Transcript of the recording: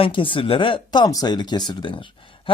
Kesirlere tam sayılı kesir denir.